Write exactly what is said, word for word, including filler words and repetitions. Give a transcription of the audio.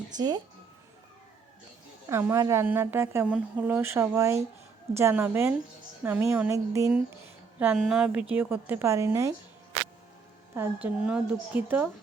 আমার রান্নাটা কেমন হলো সবাই জানাবেন। আমি অনেক দিন রান্নার ভিডিও করতে পারি নাই, তার জন্য দুঃখিত।